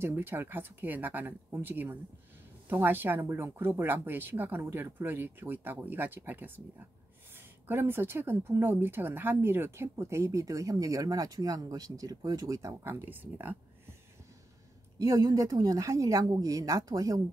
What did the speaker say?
밀착을 가속해 나가는 움직임은 동아시아는 물론 글로벌 안보에 심각한 우려를 불러일으키고 있다고 이같이 밝혔습니다. 그러면서 최근 북러 밀착은 한미일 캠프 데이비드 협력이 얼마나 중요한 것인지를 보여주고 있다고 강조했습니다. 이어 윤 대통령은 한일 양국이 나토 해운